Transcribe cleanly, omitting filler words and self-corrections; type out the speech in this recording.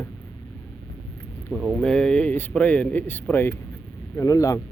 Kung may spray, i-spray. Ganun lang.